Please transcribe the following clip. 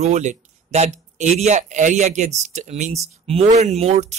It. That area gets means more and more.